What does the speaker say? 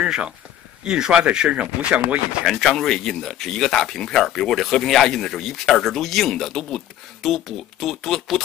上，印刷在身上，不像我以前张瑞印的是一个大平片，比如我这和平鸭印的就一片，这都硬的，都不。